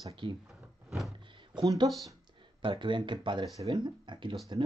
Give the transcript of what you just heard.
Aquí juntos para que vean qué padres se ven. Aquí los tenemos.